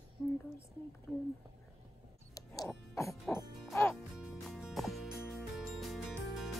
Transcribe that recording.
Go to sleep, dude.